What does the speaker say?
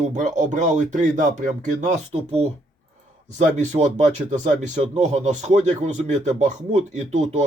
Обрали три напрямки наступу. Замість, от бачите, замість одного на сході, як ви розумієте, Бахмут, і тут.